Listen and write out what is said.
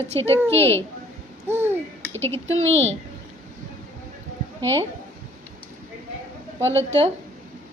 এটা কে? এটা কি তুমি? হ্যাঁ, বলো তো।